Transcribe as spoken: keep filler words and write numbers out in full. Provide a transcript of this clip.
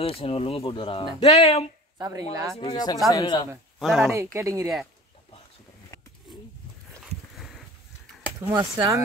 ஒரு லுங்கு போட்டு வரா. டேய் சாப்பிடுறீங்களா? சாப்பிடுங்க சாப்பிடுங்க. டேய் கேட்டீங்கறியா? சும்மா.